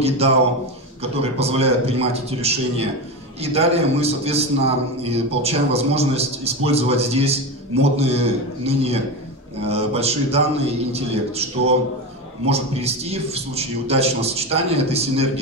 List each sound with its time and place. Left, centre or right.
1.2 s a man's voice: centre